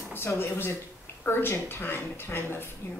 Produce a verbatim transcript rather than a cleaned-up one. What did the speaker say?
So it was an urgent time, a time of, you know,